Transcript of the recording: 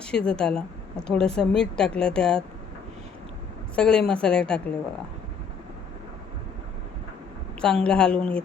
शिजत आला. थोडंसं मीठ टाकलं त्यात, सगळे मसाले टाकले बघा, चांगलं हलवून घेतलं.